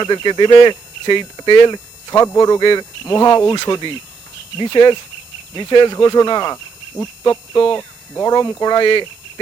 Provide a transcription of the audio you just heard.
আপনাদেরকে দেবে। সেই তেল সর্বরোগের মহা ঔষধি। বিশেষ বিশেষ ঘোষণা, উত্তপ্ত গরম কড়াইয়ে।